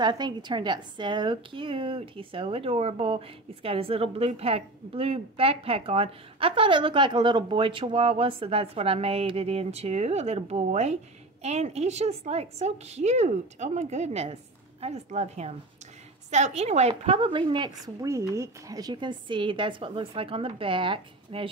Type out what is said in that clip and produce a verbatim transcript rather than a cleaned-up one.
I think he turned out so cute. He's so adorable. He's got his little blue pack, blue backpack on. I thought it looked like a little boy chihuahua, so that's what I made it into, a little boy. And he's just like so cute. Oh my goodness. I just love him. So anyway, probably next week, as you can see, that's what it looks like on the back. And as